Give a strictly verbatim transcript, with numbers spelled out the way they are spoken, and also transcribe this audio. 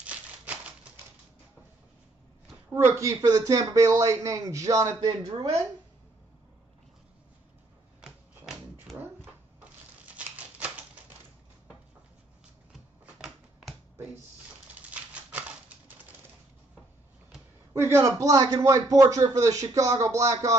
Rookie for the Tampa Bay Lightning, Jonathan Drouin. Jonathan Drouin. Base. We've got a black and white portrait for the Chicago Blackhawks.